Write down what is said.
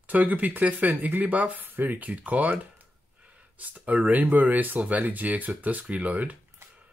Togepi, Cleffa, and Igglybuff. Very cute card. A Rainbow Rare Silvally GX with Disc Reload.